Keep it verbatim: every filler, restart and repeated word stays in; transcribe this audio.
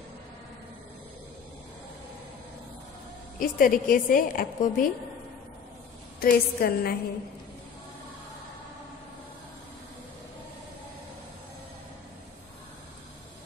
इस तरीके से आपको भी ट्रेस करना है।